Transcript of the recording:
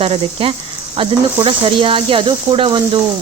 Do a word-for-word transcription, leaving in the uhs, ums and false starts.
ಅದಕ್ಕೆ ಅದನ್ನು ಕೂಡ ಸರಿಯಾಗಿ ಅದು ಕೂಡ ಒಂದು.